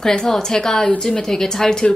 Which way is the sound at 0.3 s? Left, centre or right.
Centre.